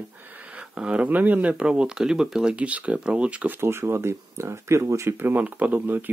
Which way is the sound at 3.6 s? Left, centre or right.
Right.